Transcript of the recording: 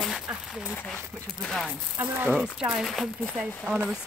Afternoon tea. Which was designed. And we're on these giant comfy sofas. Oh, there was.